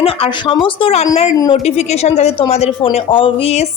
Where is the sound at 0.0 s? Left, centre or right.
Left.